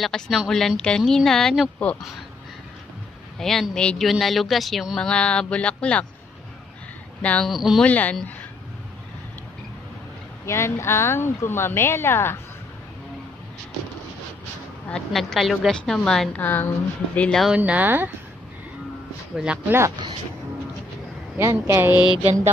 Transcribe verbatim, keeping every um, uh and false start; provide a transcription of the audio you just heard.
Lakas ng ulan kanina, ano po. Ayan, medyo nalugas yung mga bulaklak ng umulan. Yan ang gumamela. At nagkalugas naman ang dilaw na bulaklak. Yan, kay ganda.